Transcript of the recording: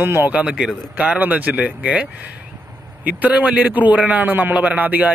നോക്കാൻ നിൽക്കരുത്. കാരണം എന്താ വെച്ചിട്ടുണ്ടെങ്കിൽ ഇത്രയും വലിയൊരു ക്രൂരനാണ് നമ്മളെ ഭരണാധികാരി.